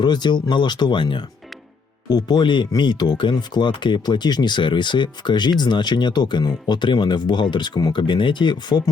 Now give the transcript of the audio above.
Розділ Налаштування. У полі Мій токен вкладки Платіжні сервіси вкажіть значення токену, отримане в бухгалтерському кабінеті ФОП.